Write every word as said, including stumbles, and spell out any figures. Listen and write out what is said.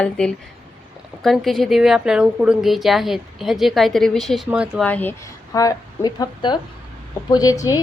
चालतील. कणकेचे दिवे आपल्याला उकडून घ्यायचे आहेत. ह्याचे काहीतरी विशेष महत्त्व आहे. हा मी फक्त पूजेची.